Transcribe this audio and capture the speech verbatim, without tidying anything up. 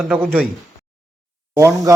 Joyee. Bongaon.